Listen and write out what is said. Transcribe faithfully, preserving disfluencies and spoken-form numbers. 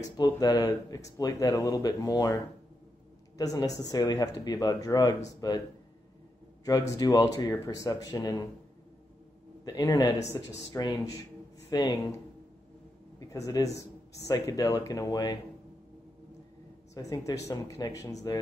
Exploit that, uh, exploit that a little bit more. It doesn't necessarily have to be about drugs, but drugs do alter your perception, and the internet is such a strange thing because it is psychedelic in a way. So I think there's some connections there.